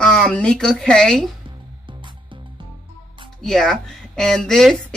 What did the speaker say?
Nicka K. Yeah, and this